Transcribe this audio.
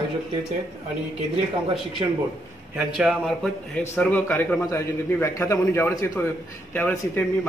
आयोजक तेच आहेत आणि केंद्रीय कामगार शिक्षण बोर्ड यांच्यामार्फत हे सर्व कार्यक्रमाचं आयोजन. मी व्याख्याता म्हणून ज्यावेळेस येतो त्यावेळेस इथे मी.